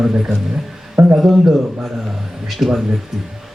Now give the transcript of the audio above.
ಮಾಡಬೇಕಂದ್ರೆ ನಂಗೆ ಅದೊಂದು ಭಾಳ ಇಷ್ಟವಾದ ವ್ಯಕ್ತಿ.